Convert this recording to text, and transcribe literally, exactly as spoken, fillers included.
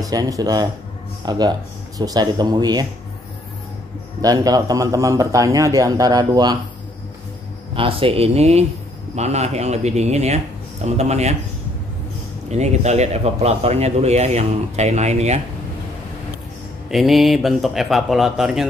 Malaysia ini sudah agak susah ditemui ya. Dan kalau teman-teman bertanya di antara dua A C ini mana yang lebih dingin ya teman-teman ya. Ini kita lihat evaporatornya dulu ya, yang China ini ya. Ini bentuk evaporatornya.